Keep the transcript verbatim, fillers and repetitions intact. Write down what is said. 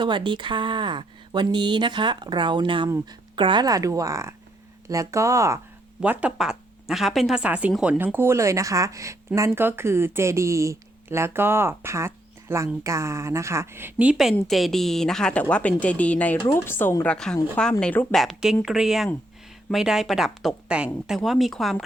สวัสดีค่ะ วันนี้นะคะเรานำกราลาดัว แล้วก็วัตปัตนะคะ เป็นภาษาสิงหลทั้งคู่เลยนะคะ นั่นก็คือเจดีแล้วก็พัดลังกานะคะ นี่เป็นเจดีนะคะ แต่ว่าเป็นเจดีในรูปทรงระฆังคว่ำในรูปแบบเก้งเกรียง ไม่ได้ประดับตกแต่ง แต่ว่ามีความ